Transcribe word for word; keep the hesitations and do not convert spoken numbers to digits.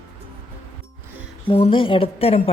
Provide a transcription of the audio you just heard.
മൂന്ന് ഇടത്തരം.